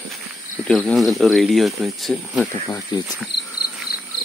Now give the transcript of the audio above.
കുട്ടികൾക്ക് റേഡിയോ ഒക്കെ വെച്ച് സെറ്റപ്പാക്കി വെച്ച്.